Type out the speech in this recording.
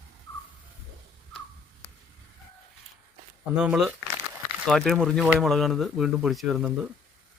അന്ന് നമ്മൾ കാറ്റിന് മുറിഞ്ഞു പോയ മുളകാണിത്, വീണ്ടും പൊടിച്ചു വരുന്നുണ്ട്.